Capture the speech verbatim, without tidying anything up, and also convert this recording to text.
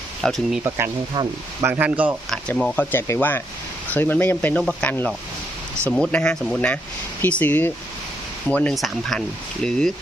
เราถึงมีประกันให้ท่าน บางท่านก็อาจจะมองเข้าใจไปว่าเฮ้ยมันไม่จำเป็นต้องประกันหรอก สมมตินะฮะสมมตินะ พี่ซื้อ ม้วนหนึ่งสามพันหรือ